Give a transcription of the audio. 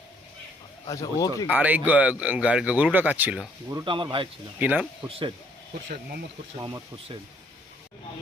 আচ্ছা, ও কি আর এই গরুটা কার ছিল? গরুটা আমার ভাইয়ের ছিল। কি নাম? খুরশেদ। খুরশেদ, মোহাম্মদ খুরশেদ। মোহাম্মদ খুরশেদ।